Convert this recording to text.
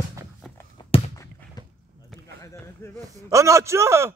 Ena çi?